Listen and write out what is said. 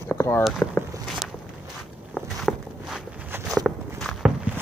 The car.